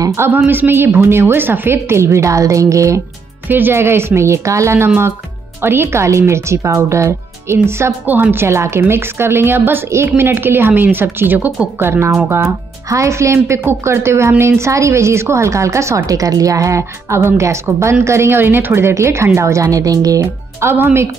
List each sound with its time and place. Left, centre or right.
0.5 s a woman's voice: right
3.4 s a woman's voice: right
11.8 s a woman's voice: right
12.9 s a woman's voice: right
20.2 s speech: right